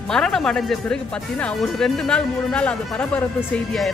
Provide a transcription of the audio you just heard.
மரணம் அடைஞ்ச பிறகு பார்த்தீங்கன்னா ஒரு 2 நாள் 3 நாள் அது பரபரப்பு செய்தியாக.